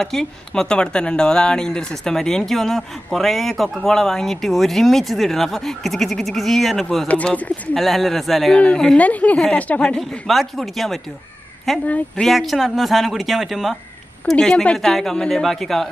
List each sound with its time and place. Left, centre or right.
0.0 s speech: centre
7.3 s a woman's voice: left
7.7 s speech: centre
8.5 s speech: centre
8.9 s a woman's voice: left
9.9 s speech: centre
14.3 s speech: centre